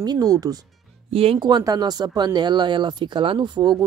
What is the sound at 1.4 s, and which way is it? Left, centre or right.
Speech, right.